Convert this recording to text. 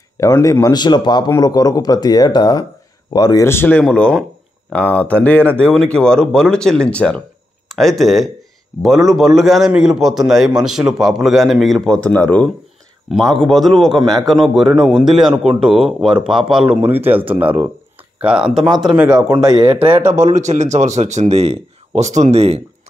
ఏమండి, మనుషుల పాపముల కొరకు ప్రతి ఏటా వారు యెరూషలేములో తండ్రి అయిన దేవునికి వారు బలులు చెల్లించారు. అయితే బలులు బలులుగానే మిగిలిపోతున్నాయి, మనుషులు పాపులుగానే మిగిలిపోతున్నారు. మాకు బదులు ఒక మేకనో గొర్రెనో ఉందిలే అనుకుంటూ వారు పాపాల్లో మునిగి తేలుతున్నారు. అంత మాత్రమే కాకుండా ఏటేటా బలులు చెల్లించవలసి వస్తుంది.